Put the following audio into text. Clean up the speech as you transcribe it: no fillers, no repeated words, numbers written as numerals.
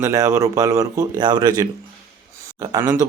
150 రూపాయల వరకు యావరేజీలు. అనంతపురం.